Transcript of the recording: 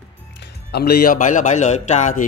Âm ly 7 là 7 L Extra thì.